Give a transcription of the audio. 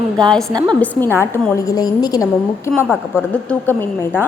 Guys, நம்ம பிஸ்மி நாட்டு மூலிகையில் இன்றைக்கி நம்ம முக்கியமாக பார்க்க போகிறது தூக்கமின்மை தான்.